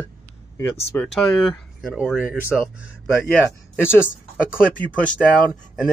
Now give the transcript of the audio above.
You got the spare tire, you gotta orient yourself. But yeah, it's just a clip you push down, and then